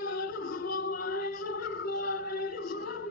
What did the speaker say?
Rezil olma, işimiz var, işimiz.